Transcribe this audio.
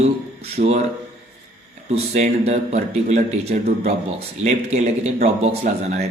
You sure to send the particular teacher to Dropbox? Left केलं की ते ड्रॉपबॉक्सला जाणार आहे.